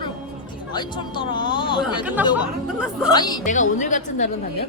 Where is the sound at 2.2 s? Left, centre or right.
Centre.